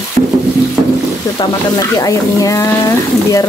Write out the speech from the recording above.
Kita tambahkan lagi airnya biar